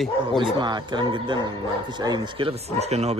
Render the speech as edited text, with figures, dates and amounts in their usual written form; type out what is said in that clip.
قول لي. بيسمع الكلام جدا وما فيش اي مشكلة، بس المشكلة ان هو.